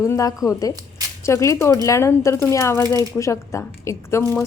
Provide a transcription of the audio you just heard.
दाखवते. चकली तोडल्यानंतर तुम्ही आवाज ऐकू शकता, एकदम मस्त.